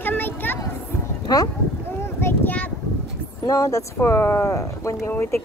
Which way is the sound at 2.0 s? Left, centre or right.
Left.